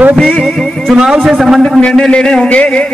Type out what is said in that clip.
जो भी चुनाव से संबंधित निर्णय लेने होंगे।